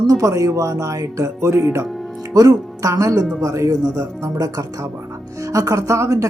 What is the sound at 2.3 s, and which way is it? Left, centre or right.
Speech, right.